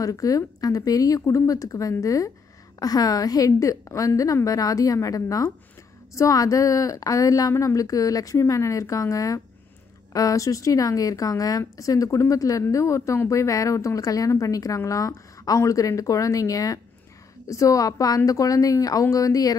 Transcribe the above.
இருக்குது. அந்த பெரிய குடும்பத்துக்கு வந்து ஹெட்டு வந்து நம்ம ராதிகா மேடம் தான். ஸோ அது இல்லாமல் நம்மளுக்கு லக்ஷ்மி மேனன் இருக்காங்க, சுஷ்டி டாங்கே இருக்காங்க. ஸோ இந்த குடும்பத்துலேருந்து ஒருத்தவங்க போய் வேறு ஒருத்தவங்களை கல்யாணம் பண்ணிக்கிறாங்களாம். அவங்களுக்கு 2 குழந்தைங்க. ஸோ அப்போ அந்த குழந்தைங்க அவங்க வந்து